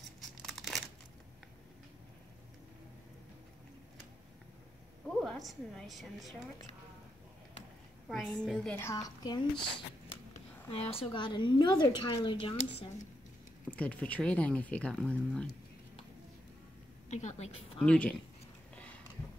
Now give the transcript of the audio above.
Ooh, that's a nice insert. Ryan Nugent Hopkins. I also got another Tyler Johnson. Good for trading if you got more than one. I got like five. Nugent.